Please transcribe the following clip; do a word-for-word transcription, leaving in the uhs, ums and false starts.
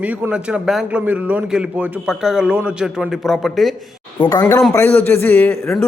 మీకు నచ్చిన బ్యాంక్లో మీరు లోన్కి వెళ్ళిపోవచ్చు. పక్కాగా లోన్ వచ్చేటువంటి ప్రాపర్టీ. ఒక అంకణం ప్రైస్ వచ్చేసి రెండు.